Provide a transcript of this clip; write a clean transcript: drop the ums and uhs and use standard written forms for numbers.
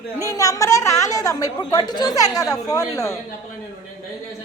నీ నెంబరే రాలేదమ్మా, ఇప్పుడు కొట్టి చూసాం కదా ఫోన్లో. ఏం చెప్పలే నేను. నేను డైల్ చేశాను.